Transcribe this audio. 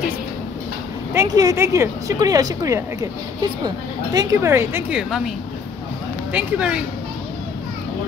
Thank you, thank you. Shukriya, shukriya. Okay. Teaspoon. Thank you very, thank you, mommy. Thank you very.